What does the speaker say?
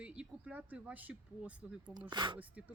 І купляти ваші послуги по можливості.